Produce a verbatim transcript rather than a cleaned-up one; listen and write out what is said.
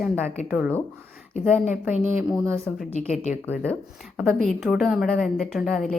ഉണ്ടാക്കിയിട്ടുള്ളൂ. ഇത് തന്നെ ഇപ്പോൾ ഇനി മൂന്ന് ദിവസം ഫ്രിഡ്ജിൽ കയറ്റി വെക്കും ഇത്. അപ്പോൾ ബീട്രൂട്ട് നമ്മുടെ വെന്തിട്ടുണ്ട്. അതിലേക്ക്.